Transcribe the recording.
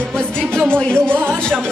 După scriptul moi lua și am.